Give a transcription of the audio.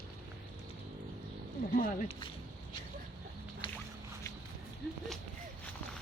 มาเลย